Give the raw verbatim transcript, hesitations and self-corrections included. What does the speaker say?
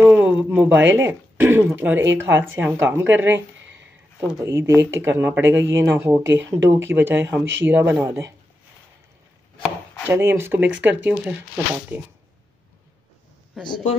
Mobile है और एक हाथ से हम काम कर रहे हैं, तो वही देख के करना पड़ेगा, ये ना हो कि डो की बजाय हम शीरा बना दें। चलिए, इसको मिक्स करती हूँ, फिर बताती हूँ। ऊपर।